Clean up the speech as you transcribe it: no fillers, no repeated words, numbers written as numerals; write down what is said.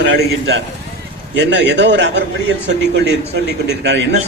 அழுகின்றார். என்ன ஏதோ ஒரு அவர் மொழியில் சொல்லிக் கொண்டிருக்கிறார். என்ன?